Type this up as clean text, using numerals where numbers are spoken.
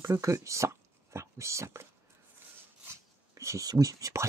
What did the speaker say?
Que ça. Enfin, aussi simple. Oui, c'est